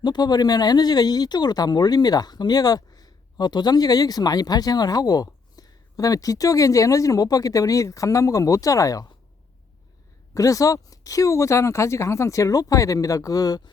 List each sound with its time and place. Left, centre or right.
0.0 s speech: left
10.3 s speech: left